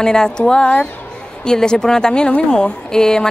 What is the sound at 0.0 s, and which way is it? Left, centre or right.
A woman's voice, centre.